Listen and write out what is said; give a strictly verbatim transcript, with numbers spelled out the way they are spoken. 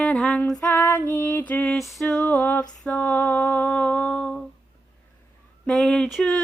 항상 잊을 수 없어. 매일 주.